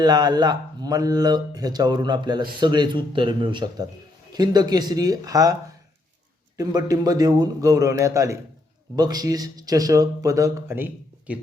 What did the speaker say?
ला मल्ल ह्याच्यावरून आपल्याला सगळेच उत्तर मिळू शकतात. हिंद केसरी हा टिंबटिंब देऊन गौरवण्यात आले. बक्षीस, चषक, पदक आणि.